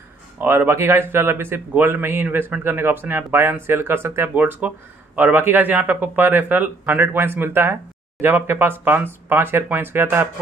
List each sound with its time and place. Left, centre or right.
0.4 s speech: right
4.3 s speech: right